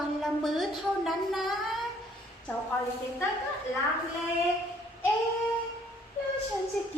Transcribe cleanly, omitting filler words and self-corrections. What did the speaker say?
วันละมื้อเท่านั้นนะ เจ้าออลลิเกเตอร์ก็ลังเล เอ๊ะ แล้วฉันจะ